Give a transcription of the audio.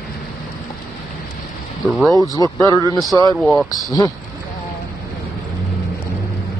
The roads look better than the sidewalks.